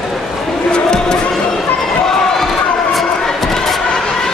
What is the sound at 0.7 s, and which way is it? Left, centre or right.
Speech, centre.